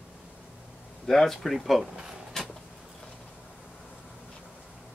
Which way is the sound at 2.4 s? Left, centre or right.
Centre.